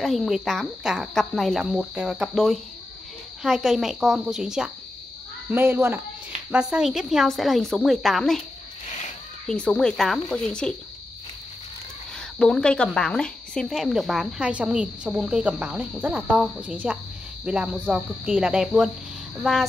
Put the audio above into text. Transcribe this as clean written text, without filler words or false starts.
Là hình 18, cả cặp này là một cặp đôi, hai cây mẹ con cô chú anh chị ạ. Mê luôn ạ. Và sang hình tiếp theo sẽ là hình số 18 này. Hình số 18 cô chú anh chị. 4 cây cẩm báo này, xin phép em được bán 200.000 cho 4 cây cẩm báo này, cũng rất là to cô chú anh chị ạ. Vì là một giò cực kỳ là đẹp luôn. Và